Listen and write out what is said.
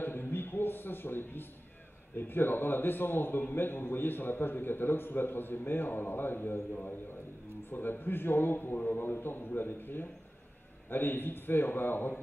De 8 courses sur les pistes. Et puis alors dans la descendance d'Ommet, vous le voyez sur la page de catalogue, sous la troisième mer, alors là, il me faudrait plusieurs lots pour avoir le temps de vous la décrire. Allez, vite fait, on va retenir.